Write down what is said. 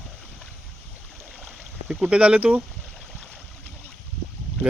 ते कुठे झाले तू?